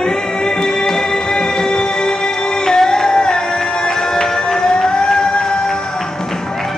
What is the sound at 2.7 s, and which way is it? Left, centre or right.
Music, centre.